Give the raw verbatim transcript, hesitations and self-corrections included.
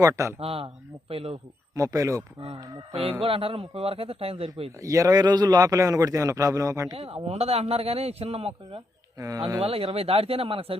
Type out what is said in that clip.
కొట్టాలి. ఆ, ముప్పై లోపు. ముప్పై లోపు. ఆ, ముప్పై ఐదు కూడా అంటారు. ముప్పై వరకు అయితే టైం సరిపోయింది. ఇరవై రోజులు లోపల ఏమైనా కొడితే ఏమైనా ప్రాబ్లమా పంట? ఉండదు అంటున్నారు కానీ చిన్న మొక్కగా, అందువల్ల ఇరవై దాటితేనే మనకు సరి.